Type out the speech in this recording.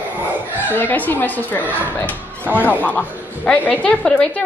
She's like, I see my sister every single day. I want to help Mama. All right, right there. Put it right there.